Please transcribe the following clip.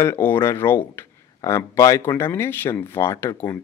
Oral route by contamination water.